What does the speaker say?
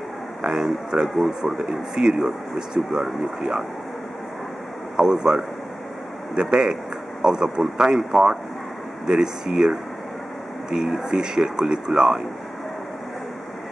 And trigone for the inferior vestibular nuclei. However, the back of the pontine part, there is here the facial colliculi.